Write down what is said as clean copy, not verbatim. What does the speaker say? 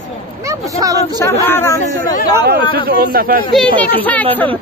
Mən bu salon Siz 10 nəfərsiniz. Bir dəqiqə sakit olun.